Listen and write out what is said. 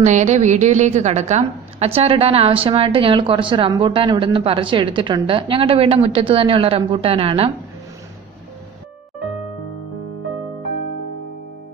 നേരെ വീഡിയോയിലേക്ക് കടക്കാം. അച്ചാറിടാൻ ആവശ്യമായിട്ട് ഞങ്ങൾ കുറച്ച് റംബൂട്ടാൻ ഇവിടുന്ന് പറിച്ചെടുത്തിട്ടുണ്ട്. ഞങ്ങളുടെ വീടിന്റെ മുറ്റത്ത് തന്നെയുള്ള റംബൂട്ടാനാണ്.